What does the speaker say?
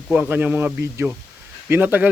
Ko ang kanyang mga video. Pinatagal.